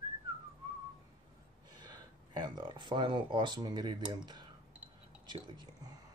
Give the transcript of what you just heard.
And our final awesome ingredient, Chili King.